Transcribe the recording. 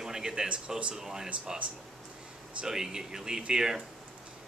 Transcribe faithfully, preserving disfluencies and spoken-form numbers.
You want to get that as close to the line as possible. So you get your leaf here.